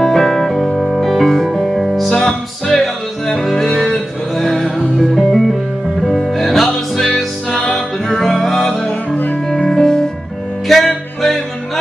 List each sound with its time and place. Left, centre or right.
0.0 s music: centre
8.8 s music: left
9.7 s music: centre